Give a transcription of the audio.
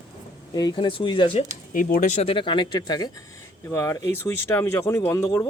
এইখানে সুইচ আছে, এই বোর্ডের সাথে এটা কানেক্টেড থাকে। এবার এই সুইচটা আমি যখনই বন্ধ করব।